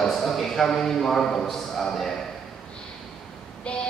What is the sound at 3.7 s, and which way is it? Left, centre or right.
Female singing, left.